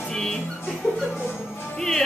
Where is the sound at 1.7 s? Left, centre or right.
Centre.